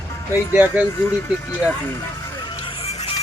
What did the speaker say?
এই দেখেন ঝুড়িতে কি আছে।